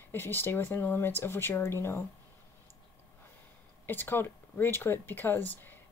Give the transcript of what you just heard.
if you stay within the limits of what you already know. It's called Ragequit because